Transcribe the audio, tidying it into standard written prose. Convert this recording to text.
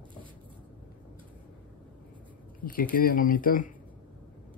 Y que quede a la mitad.